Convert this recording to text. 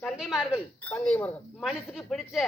தங்கைமார்கள். தங்கைமார்கள். மனசுக்கு பிடிச்ச.